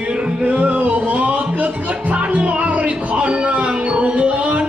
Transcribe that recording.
Keketan marikanang ruan.